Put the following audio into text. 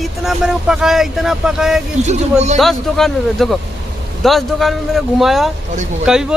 इतना मेरे को पकाया, इतना पकाया कि पूछो मत। 10 दुकान में देखो, 10 दुकान में मेरे घुमाया, कभी।